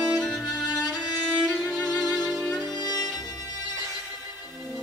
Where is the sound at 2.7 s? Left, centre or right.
Left.